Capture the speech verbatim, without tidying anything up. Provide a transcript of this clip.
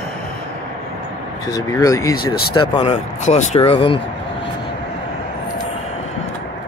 because it'd be really easy to step on a cluster of them.